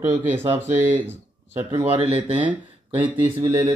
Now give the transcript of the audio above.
के हिसाब से शटरिंग वाले लेते हैं, कहीं 30 भी ले लेते।